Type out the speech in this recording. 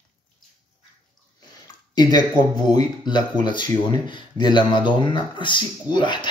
Ed ecco a voi la colazione della Madonna Assicurata.